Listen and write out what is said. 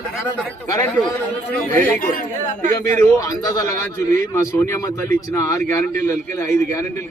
Current. Very good. ఇక మీరు అందాజా లగాంచురి, మా సోనియమ్మ తల్లి ఇచ్చిన 6 గ్యారంటీలకి 5 గ్యారంటీలు.